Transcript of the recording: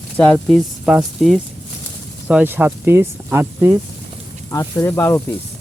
4 piece, 5 piece, 6 7 piece, 8 piece, 8 4 12 piece.